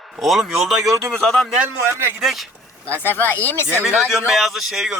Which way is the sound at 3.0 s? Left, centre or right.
Left.